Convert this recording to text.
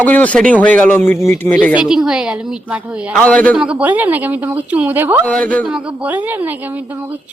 কিছু সেটিং হয়ে গেল, মিট মিট মেটে গেল। সেটিং হয়ে গেল, মিটমাট হয়ে গেল। আমার বাড়িতে- তোমাকে বলেছিলাম নাকি আমি তোমাকে চুমু দেবো? আমার বাড়িতে- তোমাকে বলেছিলাম নাকি আমি তোমাকে?